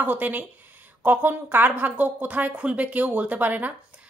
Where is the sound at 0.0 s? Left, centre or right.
Right.